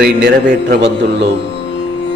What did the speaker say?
நிறைவேற்ற வந்துள்ளோம்.